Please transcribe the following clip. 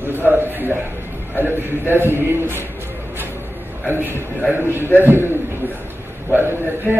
وزارة الفلاحة على مجهوداتهم المبذولة وعلى النتائج.